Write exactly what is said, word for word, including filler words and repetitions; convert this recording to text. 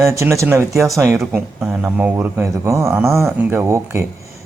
சின்ன சின்ன வித்தியாசம் இருக்கும் நம்ம ஊருக்கும் இதுக்கும். ஆனால் இங்கே ஓகே.